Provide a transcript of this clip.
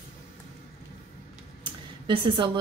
This is a